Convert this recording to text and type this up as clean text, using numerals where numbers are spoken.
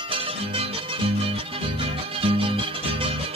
(no speech)